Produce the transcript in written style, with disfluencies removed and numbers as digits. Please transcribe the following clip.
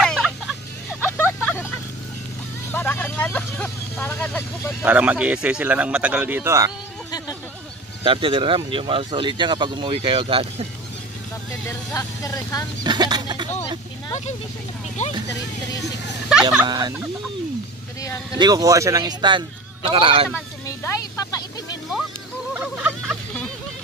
Para kang ano, para kang naghubad. Para mag-i sila ng matagal dito ah. 30 dirham, hindi masulit niya kapag umuwi kayo agad. 30 dirham. Oh, bakit hindi siya nagbigay? 336. Yaman. 300. Hindi, kukuha siya ng stand. Nakaraan. Naman si Miday, papaitimin mo.